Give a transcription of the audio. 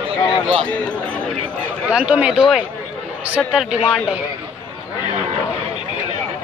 दांतों में दो है, 70 डिमांड है।